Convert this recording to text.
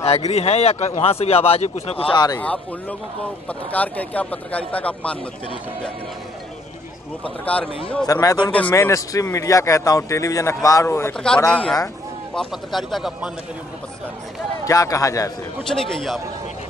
Agree हैं या वहाँ से भी आवाज़ें कुछ ना कुछ आ रही है? आप उन लोगों को पत्रकार कह के आप पत्रकारिता का अपमान मत करिए कृपया करके। वो पत्रकार नहीं है सर, मैं तो उनको main stream media कहता हूँ, टेलीविजन, अखबार, एक बड़ा है। आप पत्रकारिता का अपमान न करिए, उनको पत्रकार नहीं। क्या कहा जाए फिर? कुछ नहीं कहिए आप।